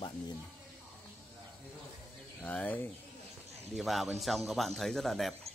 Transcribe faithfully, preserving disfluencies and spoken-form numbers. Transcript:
Bạn nhìn. Đấy, đi vào bên trong các bạn thấy rất là đẹp.